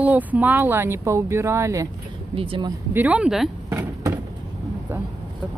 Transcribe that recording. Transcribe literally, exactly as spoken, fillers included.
Столов мало, они поубирали, видимо. Берем, да? Это.